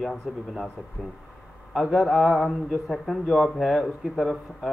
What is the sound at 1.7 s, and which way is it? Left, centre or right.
Speech, centre.